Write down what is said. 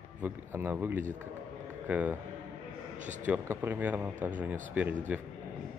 Она выглядит как шестерка примерно. Также у нее спереди две.